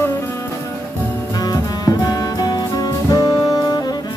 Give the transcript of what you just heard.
(no speech)